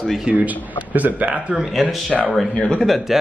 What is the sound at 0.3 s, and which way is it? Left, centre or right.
A man's voice, right.